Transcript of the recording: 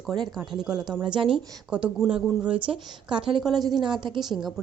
করে। আর কাঁঠালি কলা তো আমরা জানি কত গুণাগুণ রয়েছে। কাঁঠালি কলা যদি না থাকে সিঙ্গাপুর।